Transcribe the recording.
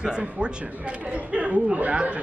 Get some fortune. Ooh, that.